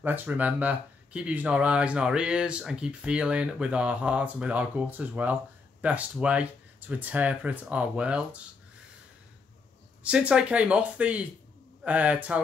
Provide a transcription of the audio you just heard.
Let's remember, keep using our eyes and our ears and keep feeling with our heart and with our gut as well. Best way to interpret our worlds. Since I came off the